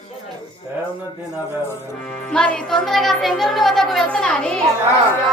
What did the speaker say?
మరి తొందరగా శంకరుని వద్దకు వెళ్తున్నా అని.